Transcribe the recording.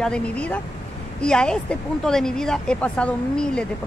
De mi vida y a este punto de mi vida he pasado miles de